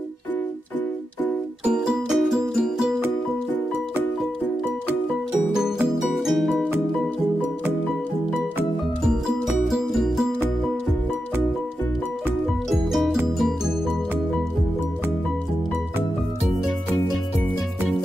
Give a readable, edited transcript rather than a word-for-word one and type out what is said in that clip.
(no speech)